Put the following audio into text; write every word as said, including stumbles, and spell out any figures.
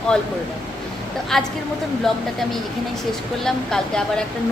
All করে দাও। তো আজকের মতন ব্লগটাকে আমি এখানেই শেষ করলাম। কালকে আবার একটা।